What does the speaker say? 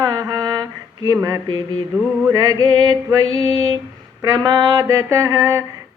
किमपि विदूरगे त्वयि प्रमादतः।